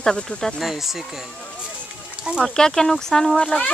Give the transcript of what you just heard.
का भी टूटा था? नहीं, इसी के है। और क्या क्या नुकसान हुआ लगभग?